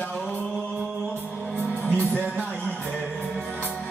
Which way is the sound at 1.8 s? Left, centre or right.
Left.